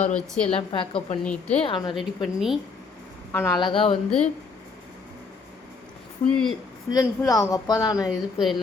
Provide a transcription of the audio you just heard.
வச்சு எல்லாம் பேக்கப் பண்ணிவிட்டு அவனை ரெடி பண்ணி அவனை அழகாக வந்து full and full அவங்க அப்பா தான் அவனை இது.